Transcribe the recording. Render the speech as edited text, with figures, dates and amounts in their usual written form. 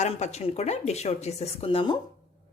కారం పచ్చడిని కూడా డిష్ అవుట్ చేసేసుకుందాము.